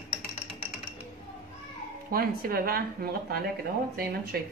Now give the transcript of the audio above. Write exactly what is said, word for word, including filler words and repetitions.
وهنسيبها بقى نغطي عليها كده اهو زي ما أنتم شايفين.